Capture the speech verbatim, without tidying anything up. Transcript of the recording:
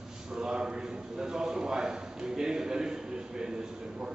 for a lot of reasons. And that's also why, I mean, getting the vendors to participate in this is important.